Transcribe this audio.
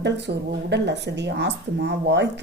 உடல் சோர்வு, உடல் அசதி, ஆஸ்துமா, வாய்.